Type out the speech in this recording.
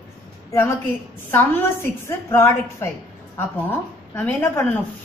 நமக்கு சம்மு 6, ப்ராடக்ட் 5. அப்போ நம்ம என்ன பண்ணணும்?